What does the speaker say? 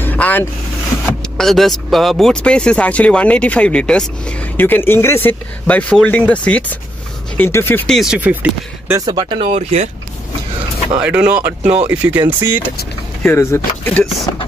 And this boot space is actually 185 liters. You can increase it by folding the seats into 50:50. There's a button over here. I do not know if you can see it. Here is it. It is.